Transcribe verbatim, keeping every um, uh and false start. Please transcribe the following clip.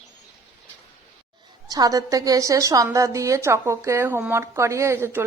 ছাদের থেকে এসে সন্ধ্যা দিয়ে চকোকে হোমওয়ার্ক করিয়ে এই যে চলে।